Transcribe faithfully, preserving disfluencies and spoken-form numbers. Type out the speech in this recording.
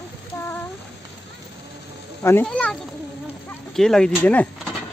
अनि केही लगाइदिँदैन?